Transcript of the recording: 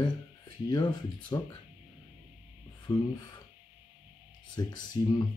4 für die Zock, 5, 6, 7.